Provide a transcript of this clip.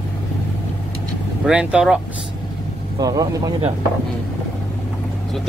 Brand Torox. Torox ni panggil dah. So.